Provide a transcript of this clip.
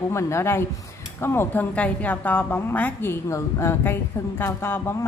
Của mình ở đây có một thân cây cao to bóng mát gì ngự, cây thân cao to bóng.